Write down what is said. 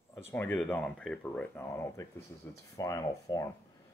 I just want to get it down on paper right now. I don't think this is its final form.